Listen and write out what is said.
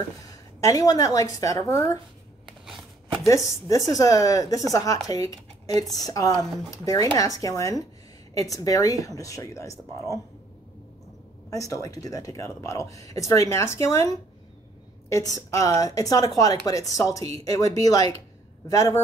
Anyone that likes vetiver, this is a hot take. It's very masculine. It's very, I'll just show you guys the bottle. I still like to do that, take it out of the bottle. It's very masculine. It's not aquatic, but it's salty. It would be like vetiver.